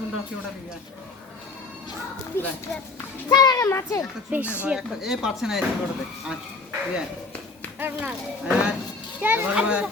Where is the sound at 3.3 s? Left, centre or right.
Left.